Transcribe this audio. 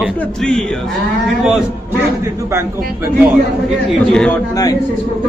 After 3 years, it was changed into Bank of Bengal in 1809.